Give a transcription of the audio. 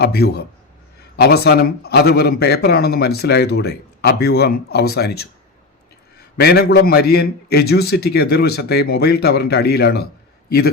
അഭ്യൂഹം. അവസാനം അത് വെറും പേപ്പറാണെന്ന് മനസ്സിലായതോടെ അഭ്യൂഹം അവസാനിച്ചു. മേനംകുളം മരിയൻ എജ്യൂസിറ്റിക്ക് എതിർവശത്തെ മൊബൈൽ ടവറിന്റെ അടിയിലാണ് ഇത്.